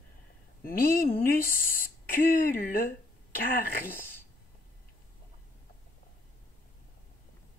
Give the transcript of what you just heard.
Minuscule carie.